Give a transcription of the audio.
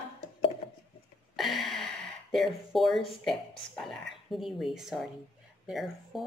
There are four steps pala. Hindi ways, sorry. There are four.